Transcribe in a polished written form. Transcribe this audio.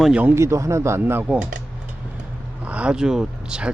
연기도 하나도 안 나고 아주 잘.